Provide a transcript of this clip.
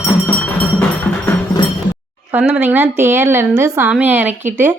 இப்போ வந்து பார்த்திங்கன்னா தேர்லேருந்து சாமியை இறக்கிட்டு.